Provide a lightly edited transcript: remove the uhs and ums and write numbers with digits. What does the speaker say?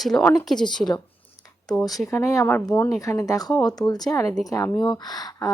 ছিল, অনেক কিছু ছিল। তো সেখানেই আমার বোন এখানে দেখো ও তুলছে, আর এদিকে আমিও।